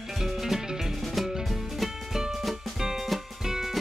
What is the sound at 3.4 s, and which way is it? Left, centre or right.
Music, centre.